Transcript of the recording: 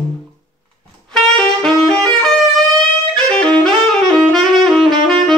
(no speech)